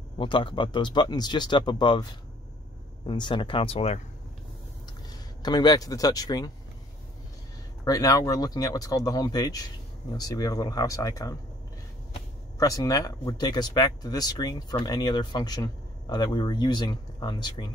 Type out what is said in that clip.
We'll talk about those buttons just up above in the center console there. Coming back to the touchscreen, right now we're looking at what's called the home page. You'll see we have a little house icon. Pressing that would take us back to this screen from any other function that we were using on the screen.